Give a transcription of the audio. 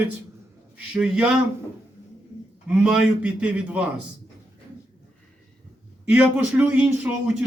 Що я маю піти від вас. І я пошлю іншого утішителя.